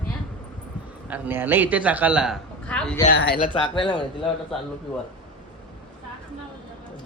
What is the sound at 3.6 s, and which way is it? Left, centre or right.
Speech, centre.